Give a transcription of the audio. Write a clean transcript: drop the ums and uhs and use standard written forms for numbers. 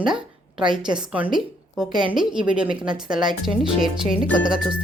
Try చేసుకోండి. Okay అండి, ఈ వీడియో మీకు నచ్చితే లైక్ చేయండి, షేర్ చేయండి. కొత్తగా చూస్తే.